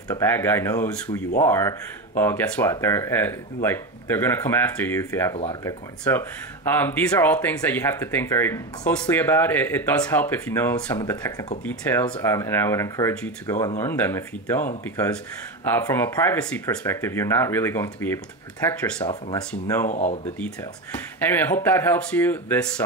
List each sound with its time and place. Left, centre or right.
0.1 s speech: centre
5.3 s speech: centre
6.1 s speech: centre
19.9 s speech: left
21.3 s speech: centre